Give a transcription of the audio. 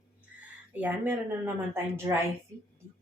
Ayan, meron na naman tayong dry fit.